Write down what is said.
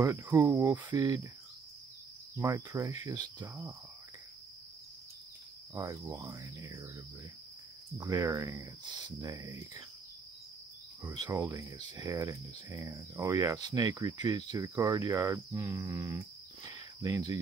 But who will feed my precious dog? I whine irritably, glaring at Snake, who's holding his head in his hand. Oh yeah, Snake retreats to the courtyard. Leans a